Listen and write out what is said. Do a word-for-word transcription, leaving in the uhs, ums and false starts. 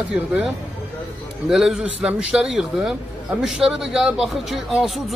Yığdım. Belə üzr istəyirəm, müştəri yığdım. Hə, müştəri də gəlib baxır ki, hansı ucuz.